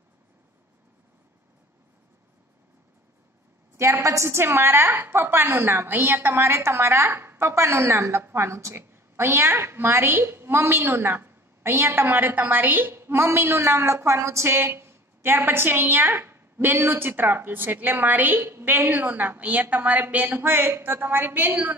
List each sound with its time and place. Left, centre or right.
3.7 s a woman's voice: right
8.2 s a woman's voice: right
12.9 s a woman's voice: right